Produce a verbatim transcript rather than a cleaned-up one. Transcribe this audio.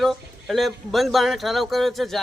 એટલે બંધ બારણે ઠરાવ કર્યો છે.